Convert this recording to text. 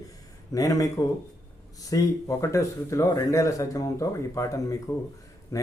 నేను మీకు సి ఒకటో శృతిలో రెండేళ్ల షడ్జమంతో ఈ పాటను మీకు.